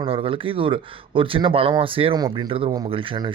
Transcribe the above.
அவர்களுக்கு இது ஒரு ஒரு சின்ன பலமாக சேரும் அப்படின்றது ரொம்ப மகிழ்ச்சியான.